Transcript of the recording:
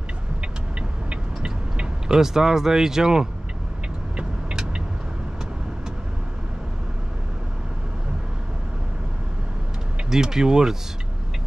Ăsta, asta aici, mă. DP World.